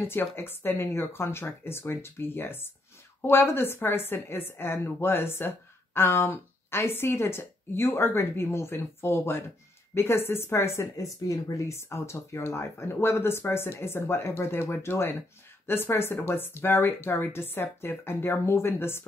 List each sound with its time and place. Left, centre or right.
0.0 s a woman's voice: left